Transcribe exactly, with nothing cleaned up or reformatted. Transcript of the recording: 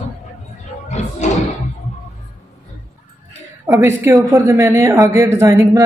अब इसके ऊपर जो मैंने आगे डिज़ाइनिंग बना।